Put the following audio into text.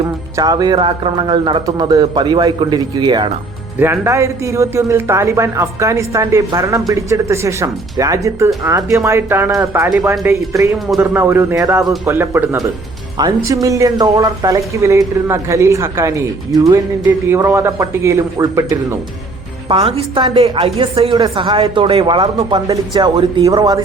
ചാവേർ ആക്രമണങ്ങൾ നടത്തുന്നത് പതിവായിക്കൊണ്ടിരിക്കുകയാണ്. 2021-ൽ താലിബാൻ അഫ്ഗാനിസ്ഥാന്റെ ഭരണം പിടിച്ചെടുത്ത ശേഷം രാജ്യത്ത് ആദ്യമായിട്ടാണ് താലിബാന്റെ ഇത്രയും മുതിർന്ന ഒരു നേതാവ് കൊല്ലപ്പെടുന്നത്. $5 മില്യൺ തലയ്ക്ക് വിലയിട്ടിരുന്ന ഖലീൽ ഹക്കാനി UNന്റെ തീവ്രവാദ പട്ടികയിലും ഉൾപ്പെട്ടിരുന്നു. പാകിസ്ഥാന്റെ ISIയുടെ സഹായത്തോടെ വളർന്നു പന്തലിച്ച ഒരു തീവ്രവാദി.